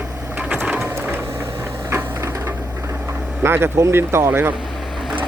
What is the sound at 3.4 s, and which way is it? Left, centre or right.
Speech, right.